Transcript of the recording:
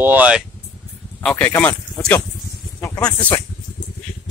Boy. Okay, come on. Let's go. No, come on, this way.